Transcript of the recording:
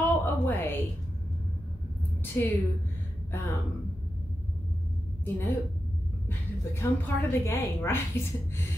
A way to, you know, become part of the gang, right?